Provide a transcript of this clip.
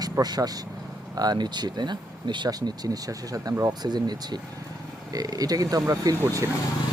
প্রশ্বাস নিচ্ছি, তাই না? নিঃশ্বাস নিচ্ছি, নিঃশ্বাসের সাথে আমরা অক্সিজেন নিচ্ছি, এটা কিন্তু আমরা ফিল করছি না।